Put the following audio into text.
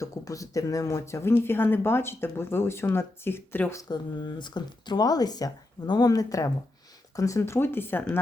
Таку позитивну емоцію. А ви ніфіга не бачите, бо ви ось на цих трьох сконцентрувалися, воно вам не треба. Концентруйтеся на